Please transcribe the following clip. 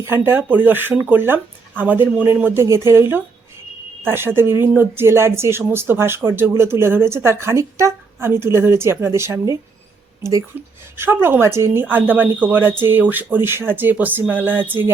এখানটা পরিদর্শন করলাম, আমাদের মনের মধ্যে গেঁথে রইল। তার সাথে বিভিন্ন জেলার যে সমস্ত ভাস্কর্যগুলো তুলে ধরেছে তার খানিকটা আমি তুলে ধরেছি আপনাদের সামনে। দেখুন, সব রকম আছে, আন্দামান নিকোবর আছে, ওড়িশা আছে, পশ্চিমবাংলা আছে।